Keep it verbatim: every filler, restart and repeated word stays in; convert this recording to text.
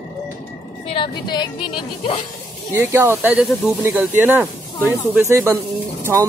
फिर अभी तो एक भी नहीं दिख रहा। ये क्या होता है, जैसे धूप निकलती है ना तो ये सुबह से ही बंद छाँव।